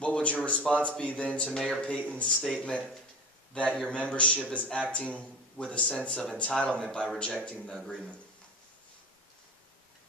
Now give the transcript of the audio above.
What would your response be then to Mayor Peyton's statement that your membership is acting with a sense of entitlement by rejecting the agreement?